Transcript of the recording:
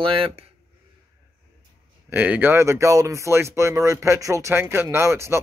Lamp. There you go, the Golden Fleece Boomeroo petrol tanker. No, it's not